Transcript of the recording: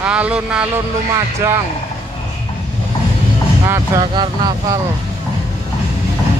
Alun-alun Lumajang ada karnaval.